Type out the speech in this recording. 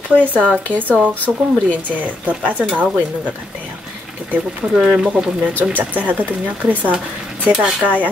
포에서 계속 소금물이 이제 더 빠져나오고 있는 것 같아요. 대구포를 먹어보면 좀 짭짤하거든요. 그래서 제가 아까